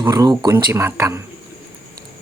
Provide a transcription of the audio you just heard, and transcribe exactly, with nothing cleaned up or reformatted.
Juru kunci makam.